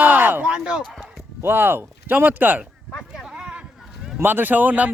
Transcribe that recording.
Wow, চমৎকার। মাদ্রাসা নাম।